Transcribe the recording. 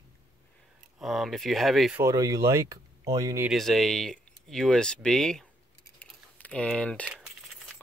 If you have a photo you like, all you need is a USB and